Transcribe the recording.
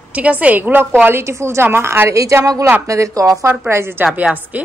ঠিক আছে, এগুলো কোয়ালিটিফুল জামা। আর এই জামাগুলো আপনাদেরকে অফার প্রাইসে যাবে আজকে।